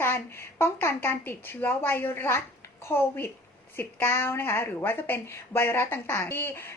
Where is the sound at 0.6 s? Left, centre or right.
Left.